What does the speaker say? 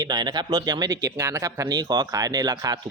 นิดหน่อยนะครับรถยังไม่ได้เก็บงานนะครับคันนี้ขอขายในราคา